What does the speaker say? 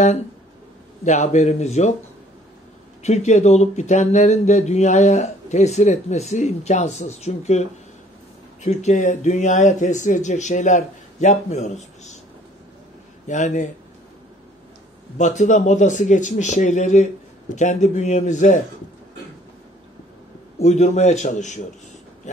De haberimiz yok. Türkiye'de olup bitenlerin de dünyaya tesir etmesi imkansız. Çünkü Türkiye'ye, dünyaya tesir edecek şeyler yapmıyoruz biz. Yani Batı'da modası geçmiş şeyleri kendi bünyemize uydurmaya çalışıyoruz.